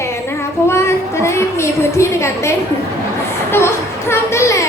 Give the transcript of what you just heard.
นนะคะ เพราะว่าจะได้มีพื้นที่ในการเต้น แต่ว่าห้ามเต้นแรง